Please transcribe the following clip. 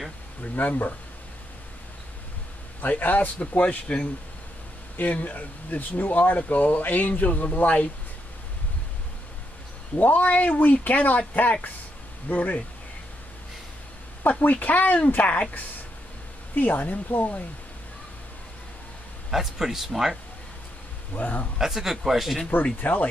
Remember, I asked the question in this new article, Angels of Light, why we cannot tax the rich, but we can tax the unemployed. That's pretty smart. Wow. That's a good question. It's pretty telling.